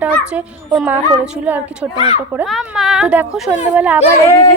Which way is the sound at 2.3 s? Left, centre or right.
Centre.